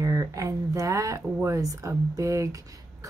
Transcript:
And that was a big